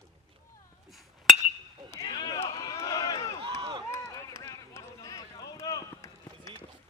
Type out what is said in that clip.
Hold up.